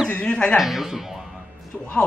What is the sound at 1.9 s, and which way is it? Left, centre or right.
Speech, centre.